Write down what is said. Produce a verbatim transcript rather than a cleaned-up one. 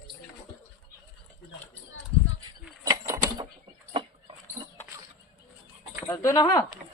હલતો ના હા.